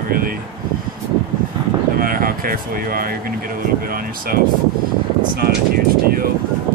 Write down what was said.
Really, no matter how careful you are, you're going to get a little bit on yourself. It's not a huge deal.